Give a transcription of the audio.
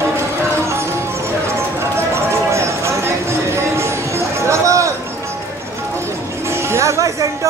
चिराग भाई सेंटर।